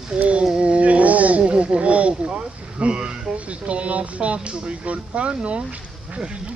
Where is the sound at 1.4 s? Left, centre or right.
Right.